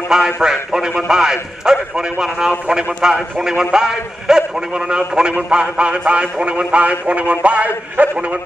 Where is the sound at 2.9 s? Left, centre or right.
Centre.